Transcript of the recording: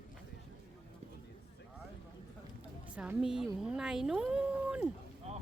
สามีอยู่ข้างในนู่น